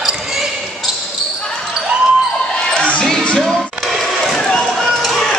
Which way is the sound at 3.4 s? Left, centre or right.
Centre.